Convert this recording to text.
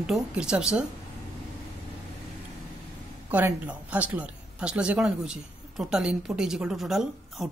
To Kirchhoff's current law, first ଲରେ। First ଲ ସେ କ'ଣ କହୁଛି? Total input is equal to total.